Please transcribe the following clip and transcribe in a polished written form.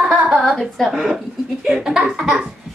Sorry. Okay, kiss, kiss.